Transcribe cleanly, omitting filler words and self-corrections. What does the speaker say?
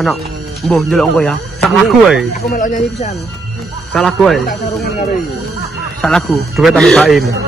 Ono. Mbuh ndelok engko ya. Sak lagu ae. Aku melok nyanyi pisan. Sak lagu ae. Tak sarungan karo iki. Sak lagu. Duet ambek Baim.